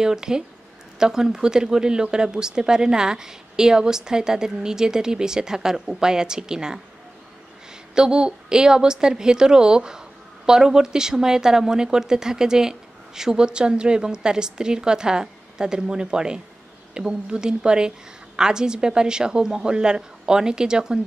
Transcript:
ওঠে, তখন ভূতের গলির লোকেরা বুঝতে পারে না এই অবস্থায় তাদের নিজেদেরই বেঁচে থাকার উপায় আছে কিনা। তবু এই অবস্থার ভেতরও পরবর্তী সময়ে তারা মনে করতে থাকে যে সুবোধচন্দ্র এবং তার স্ত্রীর কথা তাদের মনে পড়ে এবং দুদিন পরে আজিজ ব্যাপারী সহ মহল্লার অনেকে যখন।